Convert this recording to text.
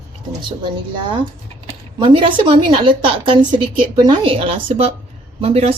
Kita masuk vanila. Mami rasa Mami nak letakkan sedikit penaik lah sebab Mami rasa.